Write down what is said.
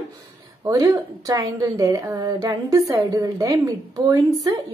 ഒരു ട്രയാങ്കിളിന്റെ രണ്ട് സൈഡുകളുടെ മിഡ് പോയിന്റ്സ്.